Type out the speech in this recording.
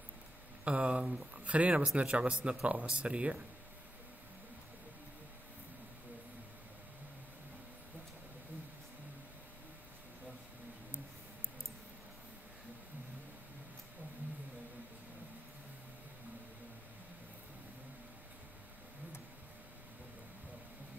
خلينا بس نرجع بس نقرأه على السريع.